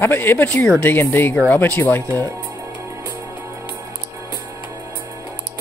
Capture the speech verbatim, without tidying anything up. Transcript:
I bet, I bet you you're a D and D girl. I bet you like that.